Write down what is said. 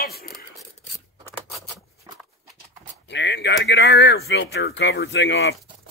And got to get our air filter cover thing off.